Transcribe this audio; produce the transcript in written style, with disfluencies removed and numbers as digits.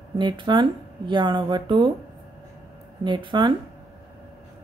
Knit 1, yarn over 2, knit 1.